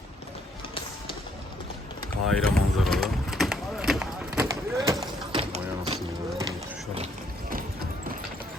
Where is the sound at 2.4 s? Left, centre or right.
Centre.